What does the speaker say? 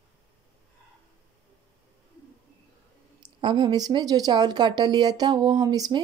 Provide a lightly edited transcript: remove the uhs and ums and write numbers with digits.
अब हम इसमें जो चावल का आटा लिया था वो हम इसमें।